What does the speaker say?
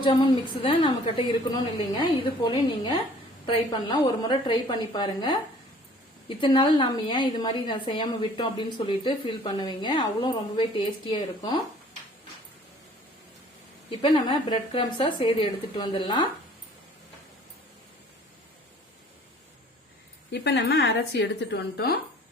Jamun mix தான் நம்ம கிட்ட இருக்கணும்னு இல்லைங்க. இது போல நீங்க ட்ரை பண்ணலாம். ஒரு முறை ட்ரை பண்ணி பாருங்க. இத்தனை நாள் நாம ஏன் இது மாதிரி நான் செய்யாம விட்டோம் அப்படின்னு சொல்லிட்டு ஃபீல் பண்ணுவீங்க. அவ்வளோ ரொம்பவே டேஸ்டியா இருக்கும். இப்போ நம்ம பிரெட் கிரம்ஸா செய்து எடுத்துட்டு வந்துடலாம். இப்போ நம்ம அரைச்சி எடுத்துட்டு வந்துட்டோம்.